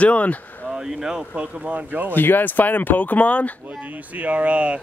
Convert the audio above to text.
Doing? You know, Pokémon going. You guys finding Pokémon? Well, do you see our